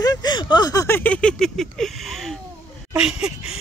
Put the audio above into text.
โอ้ย